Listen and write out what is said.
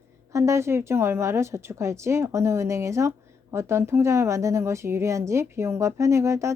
한 달 수입 중 얼마를 저축할지, 어느 은행에서 어떤 통장을 만드는 것이 유리한지 비용과 편익을